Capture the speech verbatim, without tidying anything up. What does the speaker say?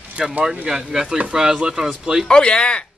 Got Martin, got, got three fries left on his plate. Oh yeah!